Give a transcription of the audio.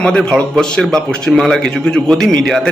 আমাদের ভারতবর্ষের বা পশ্চিমবাংলার কিছু কিছু গদি মিডিয়াতে।